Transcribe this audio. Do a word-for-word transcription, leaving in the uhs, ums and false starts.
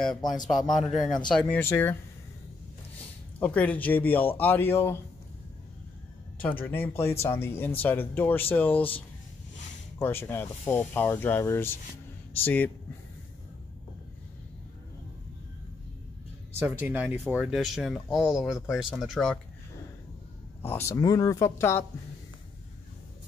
Have blind spot monitoring on the side mirrors here. Upgraded J B L audio. Tundra nameplates on the inside of the door sills. Of course, you're gonna have the full power driver's seat. seventeen ninety-four edition all over the place on the truck. Awesome moonroof up top.